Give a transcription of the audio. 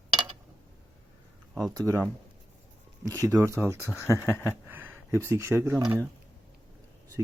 6 gram. 2, 4, 6. Hepsi ikişer gram ya.